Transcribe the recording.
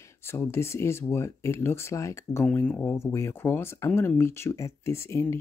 So this is what it looks like going all the way across. I'm going to meet you at this end.